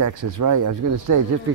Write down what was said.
Texas, right. I was going to say, just